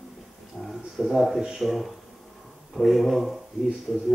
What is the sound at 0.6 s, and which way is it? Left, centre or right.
Speech, centre.